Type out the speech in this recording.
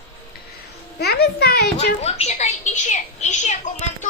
Я не знаю, чи Вообще-то іще коментуй.